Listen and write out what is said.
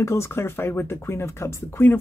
Pentacles clarified with the Queen of Cups. The Queen of